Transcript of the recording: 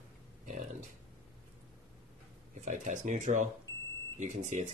And if I test neutral, you can see it's